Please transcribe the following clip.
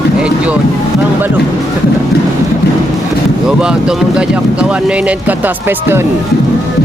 Ejon, Bang Balung. Cuba untuk mengajak kawan naik ke atas piston.